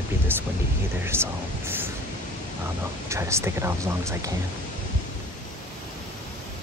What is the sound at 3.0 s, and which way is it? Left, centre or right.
Speech, centre.